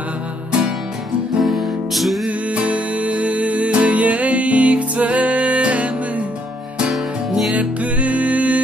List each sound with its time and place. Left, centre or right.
1.4 s music: centre
2.2 s music: right
6.9 s music: centre
7.5 s music: right